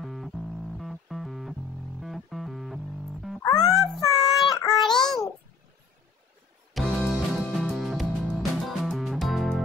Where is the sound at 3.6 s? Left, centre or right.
Centre.